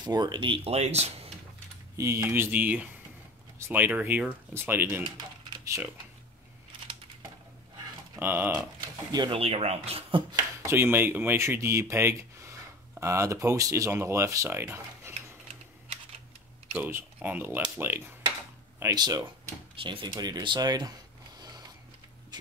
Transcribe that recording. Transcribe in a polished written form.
For the legs, you use the slider here and slide it in so. The other leg around. So you may make sure the peg, the post is on the left side. Goes on the left leg, like so. Same thing for the other side.